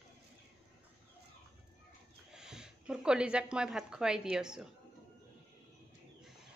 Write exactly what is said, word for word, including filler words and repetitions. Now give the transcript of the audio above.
মোৰ কলিজাক মই ভাত খুৱাই দি আছোঁ।